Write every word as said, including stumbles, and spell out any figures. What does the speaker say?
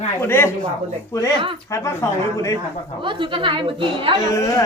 พูดดิ พูดดิหัดปลาเข่าเลยพูดดิ โอ้ถือกระถายเมื่อกี้แล้ว เออ